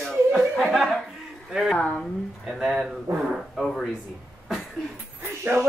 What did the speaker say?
There we And then over easy.